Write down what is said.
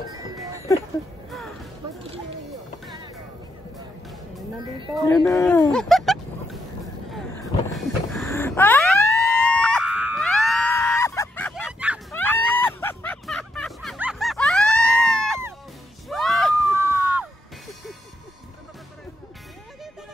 Yan na dito. Yan na.